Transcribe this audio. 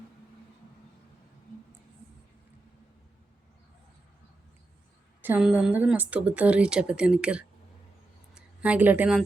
ಚಂದ ಅಂದ್ರೆ ಮಸ್ತ್ ಉಬ್ಬುತ್ತಾವ್ರಿ ಚಪಾತಿ ಅನ್ಕಿರ್. ನಾಗಿಲಟೆ ನಾನು.